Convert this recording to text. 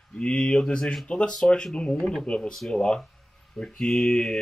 E eu desejo toda a sorte do mundo para você lá, porque